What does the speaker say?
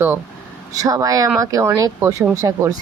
সবাই আমাকে অনেক প্রশংসা করছে।